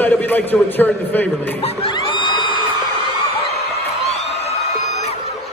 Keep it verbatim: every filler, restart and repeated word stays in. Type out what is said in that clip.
We'd like to return the favor, ladies.